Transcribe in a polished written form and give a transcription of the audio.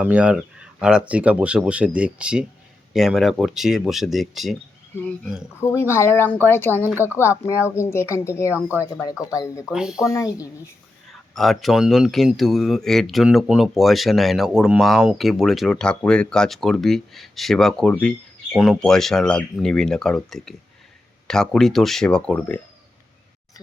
আমি আর আরাত্রিকা বসে বসে দেখছি, ক্যামেরা করছি, বসে দেখছি। হ্যাঁ, খুবই ভালো রং করে চন্দন কাকু। আপনারাও কিন্তু এখান থেকে রং করাতে পারে গোপালদের কোনোই জিনিস। আর চন্দন কিন্তু এর জন্য কোনো পয়সা নেয় না। ওর মা ওকে বলেছিল ঠাকুরের কাজ করবি, সেবা করবি, কোনো পয়সা নিবি না কারোর থেকে, ঠাকুরই তোর সেবা করবে।